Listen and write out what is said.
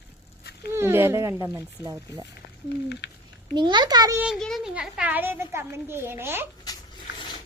ഇതിന്റെ ഇല കണ്ടാൽ മനസ്സിലാവത്തില്ല. നിങ്ങൾക്കറിയെങ്കിൽ നിങ്ങൾ താഴെ ഒന്ന് കമന്റ് ചെയ്യണേ.